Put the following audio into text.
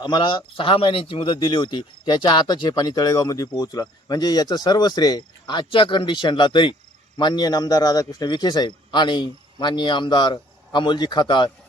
आम्हाला 6 महिन्यांची मुदत दिली होती, त्याच्या आतच हे पाणी तळेगावमध्ये पोहोचलं. म्हणजे याचं सर्व श्रेय आजच्या कंडिशनला तरी माननीय नामदार राधाकृष्ण विखे साहेब आणि माननीय आमदार अमोलजी खताळ.